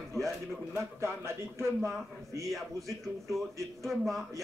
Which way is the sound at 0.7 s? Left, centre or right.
Right.